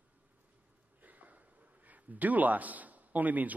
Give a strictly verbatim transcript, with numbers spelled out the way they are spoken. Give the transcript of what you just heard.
Doulos only means